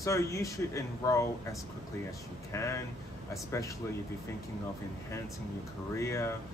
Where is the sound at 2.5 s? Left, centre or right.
Centre.